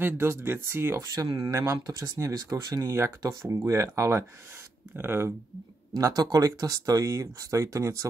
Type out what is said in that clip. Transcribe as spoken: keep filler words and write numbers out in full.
Dost věcí, ovšem nemám to přesně vyzkoušený, jak to funguje, ale na to, kolik to stojí, stojí to něco.